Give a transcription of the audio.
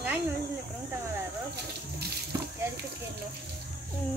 Años le preguntan a la Rosa. Ya dice que no.